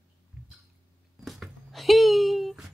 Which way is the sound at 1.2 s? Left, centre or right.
Centre.